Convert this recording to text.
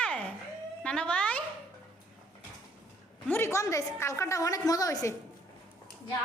নানা ভাই, মুড়ি কম দেশ, কালকাটা অনেক মজা হয়েছে।